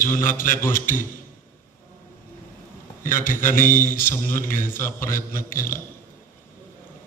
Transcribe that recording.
जीवनातल्या गोष्टी या ठिकाणी समजून घ्यायचा प्रयत्न केला.